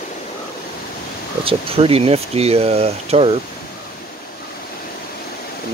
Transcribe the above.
That's a pretty nifty tarp.